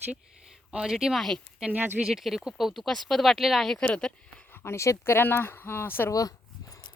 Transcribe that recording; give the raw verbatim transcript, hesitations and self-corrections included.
अ, जी team आहे त्यांनी आज व्हिजिट केली. खूप कौतुकास्पद वाटलेलं आहे खरं तर. आणि शेतकऱ्यांना अ, सर्व.